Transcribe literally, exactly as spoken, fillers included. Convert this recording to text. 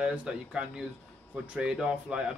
That you can use for trade off. Like.